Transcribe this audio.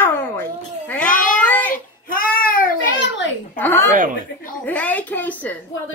Hurley. Hurley. Family. Family. Vacation.